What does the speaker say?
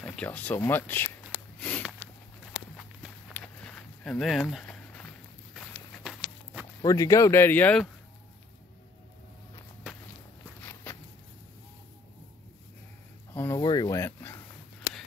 Thank y'all so much. And then, where'd you go, Daddy-O? I don't know where he went.